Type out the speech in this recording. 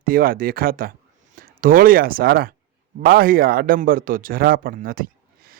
તેવા દેખાતા. ધોળિયા સારા, બાહ્ય આડંબર તો જરા પણ નથી.